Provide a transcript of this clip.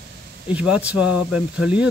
Ich war zwar beim Thalia